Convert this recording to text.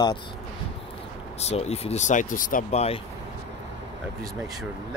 So if you decide to stop by, please make sure.